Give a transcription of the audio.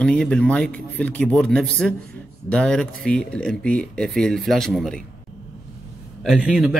بالمايك في ال keyboard نفسه direct في ال MP في ال flash memory. الحين.